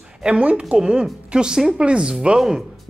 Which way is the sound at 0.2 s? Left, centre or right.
Right.